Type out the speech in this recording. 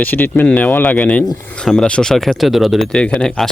বেশি ট্রিটমেন্ট নেওয়া লাগে নেই। আমরা শসার ক্ষেত্রে দৌড়াদৌড়িতে এখানে।